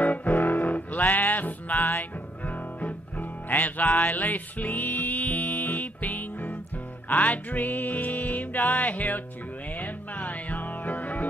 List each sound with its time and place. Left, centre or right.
0.0 s music: left